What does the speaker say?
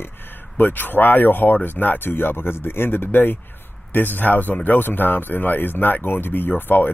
But try your hardest not to, y'all, because at the end of the day, this is how it's going to go sometimes. And like, it's not going to be your fault.